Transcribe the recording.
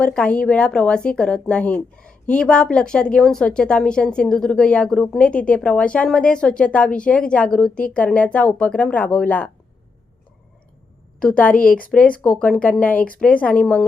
काही वेळा प्रवासी करत नाहीत. ही बाब लक्षात घेऊन स्वच्छता मिशन सिंधुदुर्ग या ग्रुपने तिथे प्रवाशांमध्ये स्वच्छताविषयक जागृती करण्याचा उपक्रम राबवला. तुतारी एक्सप्रेस, कोकण कन्या एक्सप्रेस आणि.